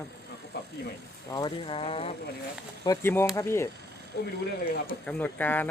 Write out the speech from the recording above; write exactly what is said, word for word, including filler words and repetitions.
เขาปรับที่ใหม่ สวัสดีครับ สวัสดีครับ เปิดกี่โมงครับพี่ โอ้ไม่รู้เรื่องเลยครับ กำหนดการ